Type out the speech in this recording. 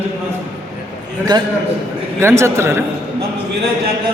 ಗಂಜ್ ಹತ್ರ ರೀ. ನಮ್ಮ ವೀರೇಶ್.